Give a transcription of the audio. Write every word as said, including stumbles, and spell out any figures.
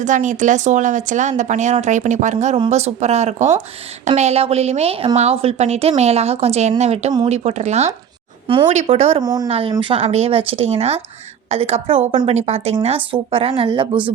சிறுதானியத்தில் சோளம் வச்செல்லாம் அந்த பணியாரம் ட்ரை பண்ணி பாருங்கள், ரொம்ப சூப்பராக இருக்கும். நம்ம எல்லா குழியிலுமே மாவு ஃபில் பண்ணிவிட்டு மேலாக கொஞ்சம் எண்ணெய் விட்டு மூடி போட்டுடலாம். மூடி போட்டு ஒரு மூணு நாலு நிமிஷம் அப்படியே வச்சிட்டிங்கன்னா அதுக்கப்புறம் ஓப்பன் பண்ணி பார்த்தீங்கன்னா சூப்பராக நல்லா புசு.